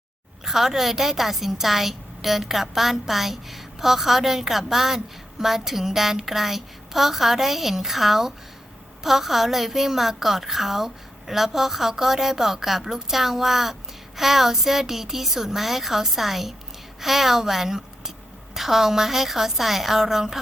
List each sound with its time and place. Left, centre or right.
0.4 s a woman's voice: centre